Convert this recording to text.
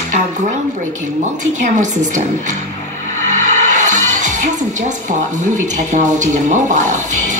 Our groundbreaking multi-camera system hasn't just brought movie technology to mobile.